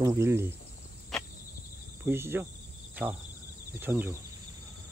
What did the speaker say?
1, 2 보이시죠? 자, 전주.